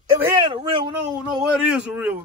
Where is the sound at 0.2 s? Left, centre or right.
Centre.